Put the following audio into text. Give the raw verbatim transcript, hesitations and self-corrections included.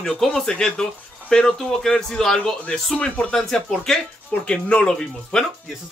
Como secreto, pero tuvo que haber sido algo de suma importancia. ¿Por qué? Porque no lo vimos. Bueno, y eso es.